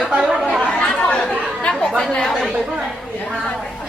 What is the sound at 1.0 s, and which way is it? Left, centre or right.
Chatter, centre.